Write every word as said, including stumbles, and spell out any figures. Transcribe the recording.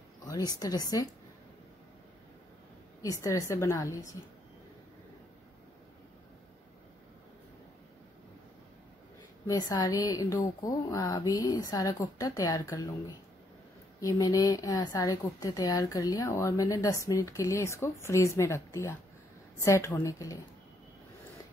और इस तरह से इस तरह से बना लीजिए। मैं सारे डो को अभी सारा कोफ्ता तैयार कर लूँगी। ये मैंने सारे कोफ्ते तैयार कर लिया और मैंने दस मिनट के लिए इसको फ्रीज में रख दिया सेट होने के लिए।